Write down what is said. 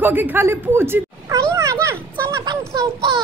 कि खाली पूछ। अरे आजा, चल अपन खेलते।